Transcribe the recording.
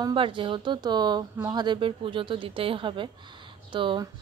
সোমবার যেহেতু, তো মহাদেবের পুজো তো দিতেই হবে। তো।